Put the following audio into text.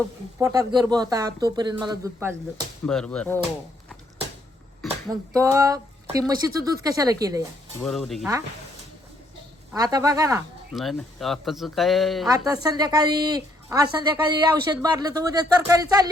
पोटात गर्भ होता तोपर्यंत मला दूध पाजलं. बर बर. हो, मग तो ते म्हशीचं दूध कशाला केलं या? बरोबर आहे की. हा, आता बघा ना. नाही नाही, आताच काय. आता संध्याकाळी, आज संध्याकाळी औषध मारलं तर उद्या तरकारी चालली.